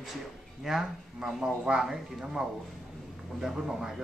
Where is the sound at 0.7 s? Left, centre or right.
Centre.